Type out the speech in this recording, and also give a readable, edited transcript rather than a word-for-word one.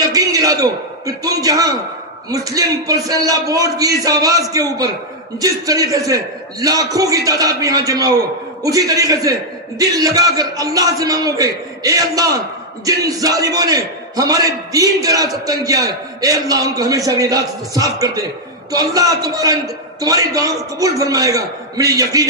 यकीन दिला दो कि तुम जहां मुस्लिम personal law board की इस आवाज के ऊपर जिस तरीके से लाखों की तादाद में यहाँ जमा हो, उसी तरीके से दिल लगाकर अल्लाह से मांगोगे, ए अल्लाह जिन जालिमों ने हमारे दीन का रास्ता तंग किया है, ए अल्लाह उनको हमेशा के रास्ते साफ कर दे, तो अल्लाह तुम्हारी दुआ को कबूल फरमाएगा। मुझे यकीन।